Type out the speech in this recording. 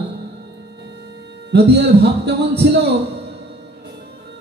নদিয়ার ভাব কেমন ছিল?